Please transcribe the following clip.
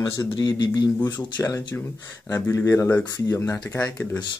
Met z'n drieën die Bean Boozled Challenge doen. En dan hebben jullie weer een leuke video om naar te kijken. Dus.